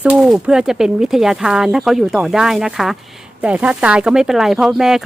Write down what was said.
สู้เพื่อจะเป็นวิทยาทานถ้าเขาอยู่ต่อได้นะคะ แต่ถ้าตายก็ไม่เป็นไรเพราะแม่